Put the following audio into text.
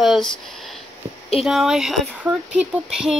You know, I've heard people paint.